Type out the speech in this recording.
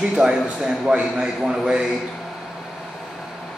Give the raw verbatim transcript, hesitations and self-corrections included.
I understand why he might want to wait.